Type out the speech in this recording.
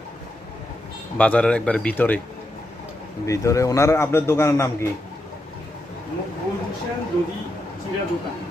বাজারের একবার ভিতরে ভিতরে। ওনার আপনার দোকানের নাম কি? মকবুল হোসেন দধি চিরা দোকান।